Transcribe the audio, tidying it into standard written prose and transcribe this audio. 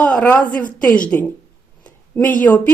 Рази в тиждень. Ми її.